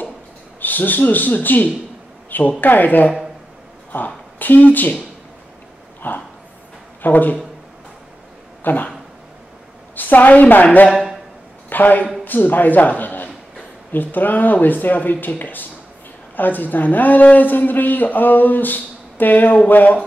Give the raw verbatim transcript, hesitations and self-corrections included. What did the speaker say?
十四世纪所盖的啊梯井啊，跳过去干嘛？塞满了拍自拍照的人，is thronged with selfie takers. As is another century old stairwell.